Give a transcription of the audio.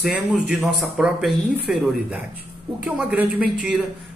De nossa própria inferioridade, o que é uma grande mentira.